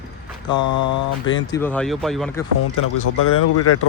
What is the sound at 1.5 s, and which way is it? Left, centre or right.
Speech, centre.